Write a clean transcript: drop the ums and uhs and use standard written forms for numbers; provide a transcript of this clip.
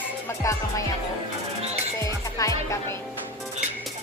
Magkakamay ako. Kasi kakain kami.